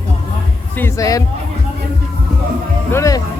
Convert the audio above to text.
400,000 ดูดิ